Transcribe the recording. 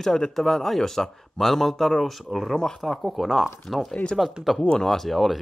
Pysäytettävään ajoissa, maailmantalous romahtaa kokonaan. No, ei se välttämättä huono asia olisi.